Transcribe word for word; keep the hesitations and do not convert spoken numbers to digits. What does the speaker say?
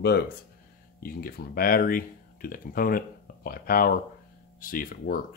Both. You can get from a battery to that component, apply power, see if it works.